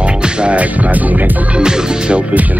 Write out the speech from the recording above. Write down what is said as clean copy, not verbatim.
All sides by the iniquity of the selfish and